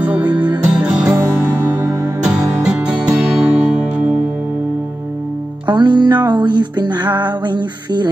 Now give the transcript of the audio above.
When you let her go. Only know you've been high when you're feeling.